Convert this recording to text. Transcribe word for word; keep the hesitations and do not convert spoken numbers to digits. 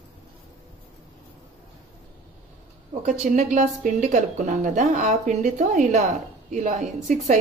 ఒక చిన్న గ్లాస్ పిండి కలుపుకున్నాం కదా, ఆ పిండితో ఇలా ఇలా సిక్స్.